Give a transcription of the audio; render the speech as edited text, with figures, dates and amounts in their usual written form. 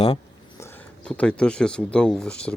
Tutaj też jest u dołu.